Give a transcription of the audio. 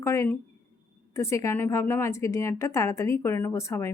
করেনি, তো সে কারণে ভাবলাম আজকে ডিনারটা তাড়াতাড়ি করে নেবো সবাই।